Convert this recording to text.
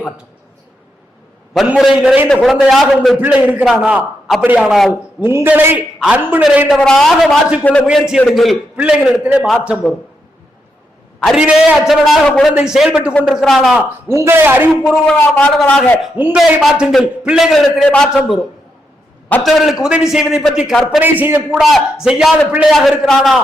மாற்றம். வன்முறை நிறைந்த குழந்தையாக உங்கள் பிள்ளை இருக்கிறானா? அப்படியானால் உங்களை அன்பு நிறைந்தவராக மாற்றிக்கொள்ள முயற்சி எடுங்கள், பிள்ளைகளிடத்திலே மாற்றம் வரும். அறிவே அற்றவனாக குழந்தை செயல்பட்டுக் கொண்டிருக்கிறானா? உங்களை அறிவுபூர்வமானவராக உங்களை மாற்றுங்கள், பிள்ளைகளிடத்திலே மாற்றம் வரும். மற்றவர்களுக்கு உதவி செய்வதை பற்றி கற்பனை செய்யாத பிள்ளையாக இருக்கிறானா?